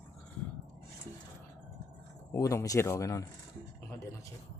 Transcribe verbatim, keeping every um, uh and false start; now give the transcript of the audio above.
โอ้ต้องไปเช็ดออกกันนอน เดี๋ยวต้องเช็ด